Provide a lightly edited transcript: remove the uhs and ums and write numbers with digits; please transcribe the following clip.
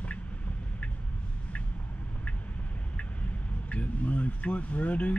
Get my foot ready.